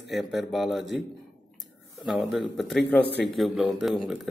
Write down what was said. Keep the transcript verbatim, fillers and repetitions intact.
என் பேர் பாலாஜி. நான் வந்து இப்போ three cross three க்யூப்பில் வந்து உங்களுக்கு.